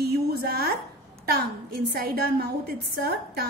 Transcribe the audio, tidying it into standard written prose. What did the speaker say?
Use our tongue. Inside our mouth, it's a tongue.